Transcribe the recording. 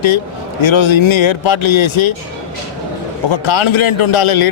ఈరోజు ఇన్ని ఏర్పాట్లు చేసి ఒక కాన్ఫిడెంట్ ఉండాలి.